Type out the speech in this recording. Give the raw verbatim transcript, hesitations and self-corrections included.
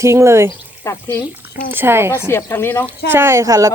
ทิ้งเลย ตัดทิ้ง ใช่ ค่ะ แล้วก็เสียบทางนี้เนาะ ใช่ค่ะแล้ว